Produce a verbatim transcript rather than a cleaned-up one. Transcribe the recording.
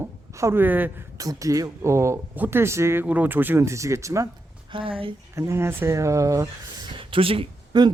하루에 두 끼 어, 호텔식으로 조식은 드시겠지만, Hi, 안녕하세요. 조식은.